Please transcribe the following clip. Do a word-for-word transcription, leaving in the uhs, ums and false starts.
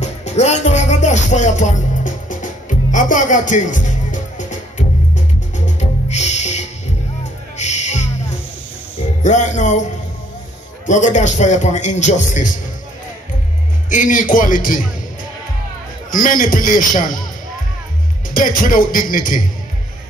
Right now, I got dash fire upon a bag of things. Shh. Shh. Right now, we're going to dash fire upon injustice, inequality, manipulation, death without dignity.